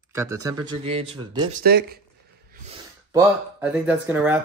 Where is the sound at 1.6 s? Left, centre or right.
Right.